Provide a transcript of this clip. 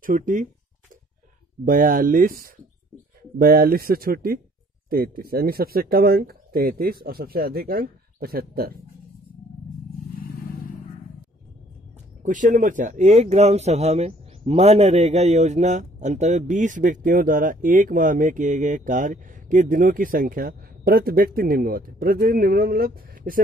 छोटी 42, 42 से छोटी 33, यानी सबसे कम अंक 33 और सबसे अधिक अंक 75। क्वेश्चन नंबर 4, एक ग्राम सभा में मनरेगा योजना अंतर्गत 20 व्यक्तियों द्वारा एक माह में किए गए कार्य के दिनों की संख्या प्रति व्यक्ति निम्नवत है। प्रति निम्न मतलब जैसे।